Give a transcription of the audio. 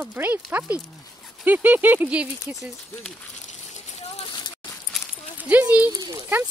A brave puppy. Gave you kisses. Zuzi, come.